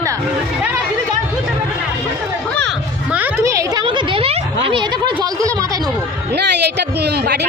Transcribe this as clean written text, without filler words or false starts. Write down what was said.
মা, তুমি এইটা আমাকে দেবে, আমি এটা করে জল তুলে মাথায় নেবো। না, এটা বাড়ি।